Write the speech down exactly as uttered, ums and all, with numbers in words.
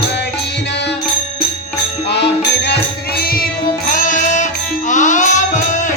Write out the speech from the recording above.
आवडीन पाहिन श्रीमुख. आवडीन.